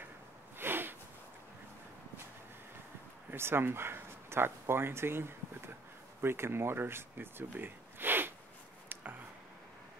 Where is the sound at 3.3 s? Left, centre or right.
Right.